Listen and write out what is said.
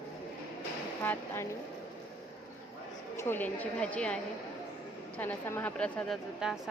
भात आणि छोल्यांची भाजी आहे. छान असा महाप्रसादाचा.